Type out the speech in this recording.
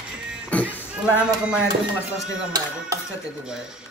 उसलाई आमाको माया दियो, मलाई स्वास्नीको माया दियो, पुग्छ त्यति भयो।